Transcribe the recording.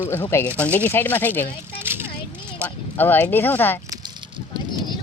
સુકાઈ ગઈ, પણ બીજી સાઈડમાં થઈ ગઈ. પણ હવે અડી શું થાય?